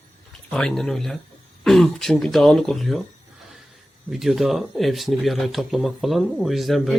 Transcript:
Aynen öyle. Çünkü dağınık oluyor. Videoda hepsini bir araya toplamak falan. O yüzden böyle.